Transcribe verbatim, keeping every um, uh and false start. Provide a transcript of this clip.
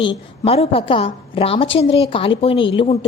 మరోపక్క రామచంద్రయ్య కాలిపోయిన ఇల్లు ఉంటుంది.